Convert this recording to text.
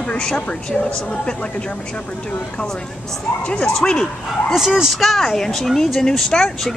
Shepherd. She looks a little bit like a German Shepherd too with coloring. She's a sweetie. This is Sky, and she needs a new start. She